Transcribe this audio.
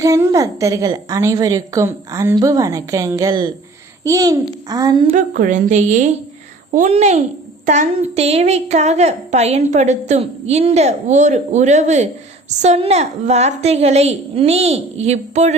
முருகன் பக்தர்கள் அனைவருக்கும் அன்பு வணக்கங்கள். என் அன்பு குழந்தையே, உன்னை தன் தேவைக்காக பயன்படுத்தும் இந்த ஓர் உறவு சொன்ன வார்த்தைகளை நீ இப்பொழுது.